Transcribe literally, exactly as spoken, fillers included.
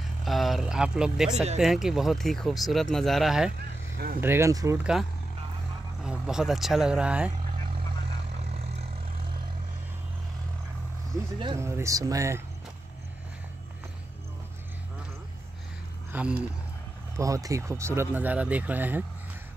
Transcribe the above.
और आप लोग देख सकते हैं कि बहुत ही खूबसूरत नज़ारा है ड्रैगन फ्रूट का, और बहुत अच्छा लग रहा है। और इस समय हम बहुत ही खूबसूरत नज़ारा देख रहे हैं।